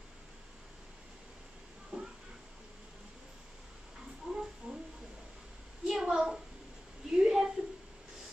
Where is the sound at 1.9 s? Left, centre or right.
Right.